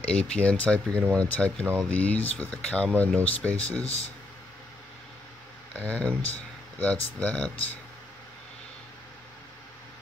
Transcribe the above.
APN type, you're going to want to type in all these with a comma, no spaces. And that's that.